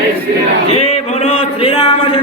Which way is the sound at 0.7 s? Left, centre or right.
Left.